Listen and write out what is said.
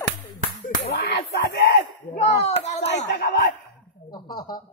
Wah, sabit. Yo, kita kawan.